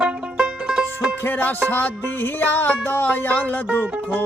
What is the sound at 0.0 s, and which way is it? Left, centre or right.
Music, centre.